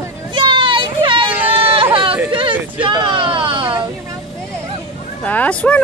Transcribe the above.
Yay, Caleb! Good job! Last one.